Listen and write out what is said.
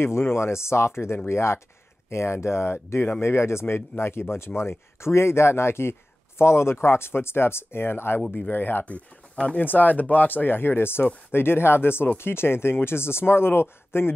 Lunarlon is softer than React. And dude, maybe I just made Nike a bunch of money. Create that, Nike. Follow the Crocs footsteps, and I will be very happy. Inside the box, oh yeah, here it is. So they did have this little keychain thing, which is a smart little thing to